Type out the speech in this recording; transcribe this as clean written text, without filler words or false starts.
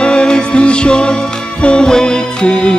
Life's too short for waiting.